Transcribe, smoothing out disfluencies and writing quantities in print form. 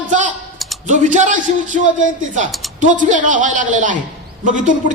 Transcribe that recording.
जो विचार आहे शिवजयंतीचा तोच वेगळा व्हायला लागलेला आहे. मग इथून पुढे.